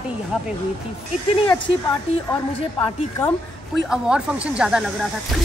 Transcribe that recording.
यहाँ पे हुई थी। इतनी अच्छी पार्टी, और मुझे पार्टी कम कोई अवार्ड फंक्शन ज़्यादा लग रहा था।